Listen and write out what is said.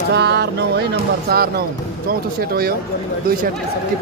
4-9 है, नम्बर 4-9, चौथो सेट हो यो, 2 सेट।